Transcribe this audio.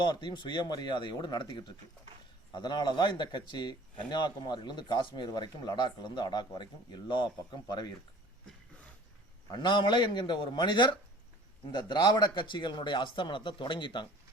எல்லாத்தையும் சுயமரியாதையோடு நடத்திக்கிட்டு இருக்கு. அதனால தான் இந்த கட்சி கன்னியாகுமரியிலிருந்து காஷ்மீர் வரைக்கும், லடாக்லேருந்து அடாக் வரைக்கும் எல்லா பக்கம் பரவி இருக்கு. அண்ணாமலை என்கின்ற ஒரு மனிதர் இந்த திராவிட கட்சிகளுடைய அஸ்தமனத்தை தொடங்கிட்டாங்க.